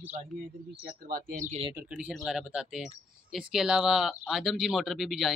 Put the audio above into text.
गाड़ियाँ इधर भी चेक करवाते हैं, इनके रेट और कंडीशन वगैरह बताते हैं। इसके अलावा आदम जी मोटर पे भी जाएँ।